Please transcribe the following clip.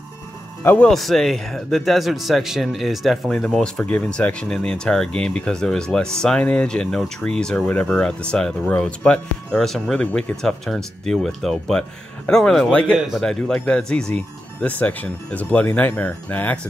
I will say the desert section is definitely the most forgiving section in the entire game because there is less signage and no trees or whatever at the side of the roads. But there are some really wicked tough turns to deal with though. But I don't really like it, but I do like that it's easy. This section is a bloody nightmare, and I accidentally